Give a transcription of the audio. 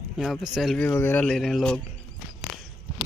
यहाँ पे सेल्फी वगैरह ले रहे हैं लोग।